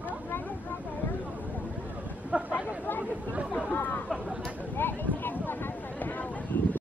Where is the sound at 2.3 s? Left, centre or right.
Right.